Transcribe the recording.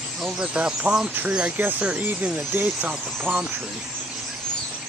Over at that palm tree, I guess they're eating the dates off the palm tree.